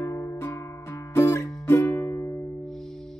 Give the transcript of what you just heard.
(no speech)